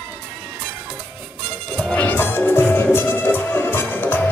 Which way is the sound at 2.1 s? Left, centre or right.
Left.